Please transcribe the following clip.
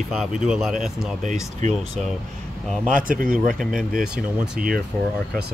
We do a lot of ethanol-based fuel, so I typically recommend this, you know, once a year for our customers.